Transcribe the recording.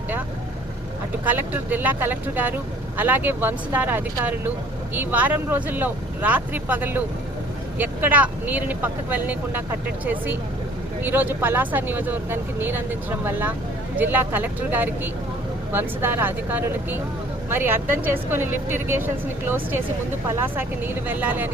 అటు కలెక్టర్, జిల్లా కలెక్టర్ గారు, అలాగే వంశధార అధికారులు ఈ వారం రోజుల్లో రాత్రి పగళ్ళు ఎక్కడా నీరుని పక్కకు వెళ్ళనీయకుండా కట్టడి చేసి ఈరోజు పలాస నియోజకవర్గానికి నీరు అందించడం వల్ల జిల్లా కలెక్టర్ గారికి, వంశధార అధికారులకి మరి అర్థం చేసుకొని లిఫ్ట్ ఇరిగేషన్స్ని క్లోజ్ చేసి ముందు పలాసకి నీళ్లు వెళ్ళాలి అని.